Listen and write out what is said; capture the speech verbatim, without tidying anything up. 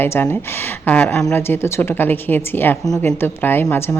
জানে। আর আমরা যেহেতু ছোটোকালে খেয়েছি, এখনও কিন্তু প্রায় মাঝে।